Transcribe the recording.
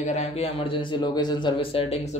लेकर आए कि emergency location service settings.